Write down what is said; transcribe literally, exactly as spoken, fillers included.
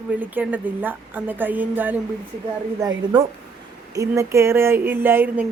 വിളിക്കേണ്ടതില്ല. അന്ന് കയ്യും കാലും പിടിച്ച് കയറിയതായിരുന്നു. ഇന്ന് കയറിയില്ലായിരുന്നെങ്കിൽ.